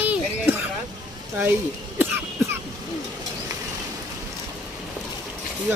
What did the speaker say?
Ahí.